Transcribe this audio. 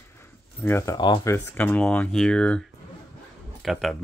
We got the office coming along here. Got that.